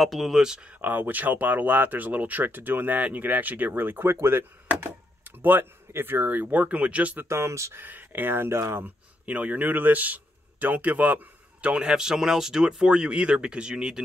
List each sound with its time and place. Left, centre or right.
0.0 s speech: centre
0.7 s speech: right
7.2 s speech: right
7.7 s speech: right
9.2 s speech: right
11.7 s speech: centre